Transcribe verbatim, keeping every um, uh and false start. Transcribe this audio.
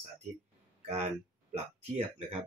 สาธิตการปรับเทียบนะครับ